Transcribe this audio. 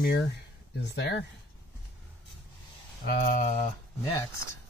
Mirror is there. Next,